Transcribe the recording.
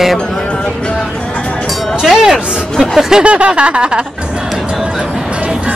Cheers!